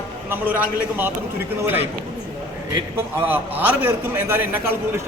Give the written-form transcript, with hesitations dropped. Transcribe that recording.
നമ്മൾ ഒരു ആംഗിളിലേക്ക് മാത്രം ചുരുക്കുന്ന പോലെ ആയിപ്പോ. ഇപ്പം 6 പേർക്കും എന്തായാലും എന്നെക്കാൾ കൂടുതൽ ഇഷ്ടം.